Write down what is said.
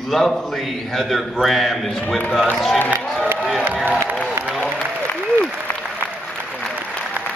Lovely Heather Graham is with us. She makes a reappearance in this film.